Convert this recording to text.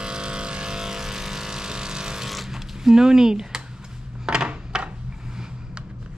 No need.